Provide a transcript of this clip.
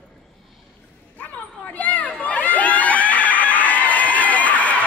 Come on, 44. Yeah, 44.